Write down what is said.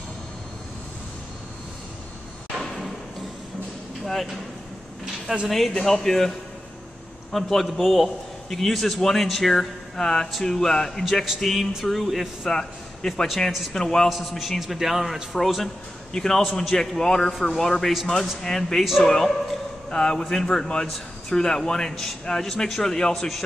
As an aid to help you unplug the bowl, you can use this 1 inch here to inject steam through if by chance it's been a while since the machine's been down and it's frozen. You can also inject water for water-based muds and base oil with invert muds through that 1 inch. Just make sure that you also shut